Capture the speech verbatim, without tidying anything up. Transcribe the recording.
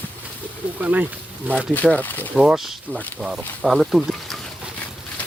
পোকা নাই। মাটিটা রস লাগতো আরো, তাহলে তুলতে।